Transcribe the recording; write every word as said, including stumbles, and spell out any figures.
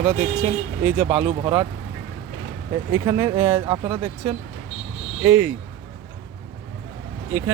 আপনারা দেখছেন এই যে বালু ভরাট, এ- এখানে এ, আপনারা দেখছেন এই এখানে।